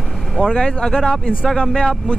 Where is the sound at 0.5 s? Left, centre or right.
Left.